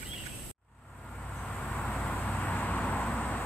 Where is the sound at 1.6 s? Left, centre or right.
Centre.